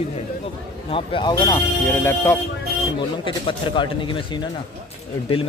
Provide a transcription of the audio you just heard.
यहाँ पे आओगे ना, ये लैपटॉप बोल रहा हूँ कि जो पत्थर काटने की मशीन है ना, ड्रिल।